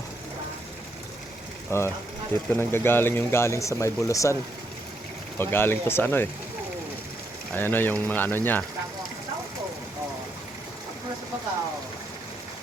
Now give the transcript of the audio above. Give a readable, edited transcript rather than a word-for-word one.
Oh, dito nang gagaling yung galing sa may bulusan. O galing to sa ano eh. Ayan na yung mga ano niya.